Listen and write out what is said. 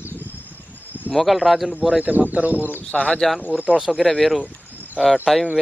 मोगल राजुलु बोरैते मत्तरो ऊरु शाहजहान ऊरु तोड़सो गिरे वेरु टाइम।